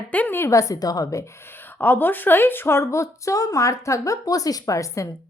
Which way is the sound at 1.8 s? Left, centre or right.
Left.